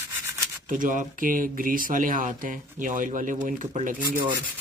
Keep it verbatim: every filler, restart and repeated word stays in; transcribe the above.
तो जो आपके ग्रीस वाले हाथ हैं या ऑयल वाले वो इनके ऊपर लगेंगे और।